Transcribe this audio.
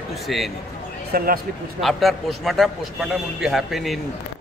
To say anything. Sir, lastly पूछना। After postmortem, postmortem will be happen in.